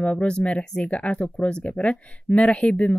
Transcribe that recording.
መነባብሮ ዝመርሕ ዜጋ ኣተኩሮ ዝገበረ መራሒ።